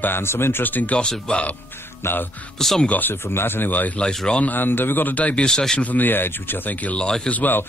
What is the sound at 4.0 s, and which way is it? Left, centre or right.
Speech, centre.